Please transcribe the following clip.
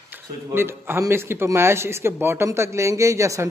नहीं तो हम इसकी पैमाइश इसके बॉटम तक लेंगे या।